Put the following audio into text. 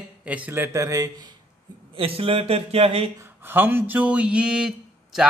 Accelerator है। Accelerator क्या है? हम जो ये